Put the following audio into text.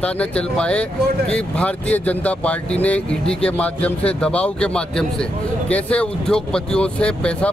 न चल पाए कि भारतीय जनता पार्टी ने ईडी के माध्यम से, दबाव के माध्यम से कैसे उद्योगपतियों से पैसा।